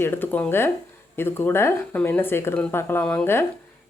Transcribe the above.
எடுத்துக்கோங்க. இது கூட நம்ம என்ன சேர்க்குறதுன்னு பார்க்கலாம் வாங்க.